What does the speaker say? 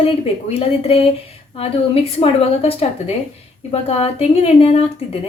ಇಡಬೇಕು, ಇಲ್ಲದಿದ್ದರೆ ಅದು ಮಿಕ್ಸ್ ಮಾಡುವಾಗ ಕಷ್ಟ ಆಗ್ತದೆ. ಇವಾಗ ತೆಂಗಿನ ಎಣ್ಣೆಯನ್ನು ಹಾಕ್ತಿದ್ದೇನೆ.